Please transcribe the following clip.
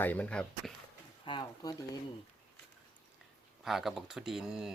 มันครับ ข้าวทั่วดิน ผ่ากับบักทุดิน